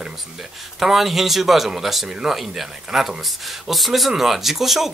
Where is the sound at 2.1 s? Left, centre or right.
Centre.